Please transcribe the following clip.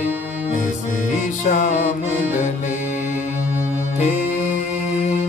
ऐसे ही शाम ढले।